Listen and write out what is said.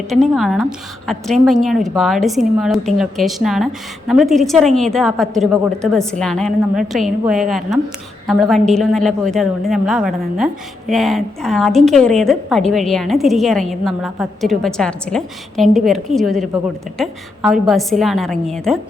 തന്നെ കാണണം, അത്രയും ഭംഗിയാണ്. ഒരുപാട് സിനിമകൾ ഷൂട്ടിംഗ് ലൊക്കേഷനാണ്. നമ്മൾ തിരിച്ചിറങ്ങിയത് ആ 10 രൂപ കൊടുത്ത് ബസ്സിലാണ്. കാരണം നമ്മൾ ട്രെയിൻ പോയ കാരണം നമ്മൾ വണ്ടിയിലൊന്നല്ല പോയത്. അതുകൊണ്ട് നമ്മൾ അവിടെ നിന്ന് ആദ്യം കയറിയത് പടി വഴിയാണ്. തിരികെ ഇറങ്ങിയത് നമ്മൾ ആ 10 രൂപ ചാർജിൽ 2 പേർക്ക് 20 രൂപ കൊടുത്തിട്ട് ആ ഒരു ബസ്സിലാണ് ഇറങ്ങിയത്.